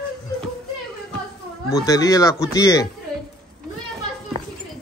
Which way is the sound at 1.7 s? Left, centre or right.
Centre.